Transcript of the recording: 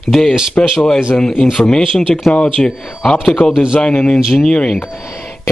They specialize in information technology, optical design and engineering.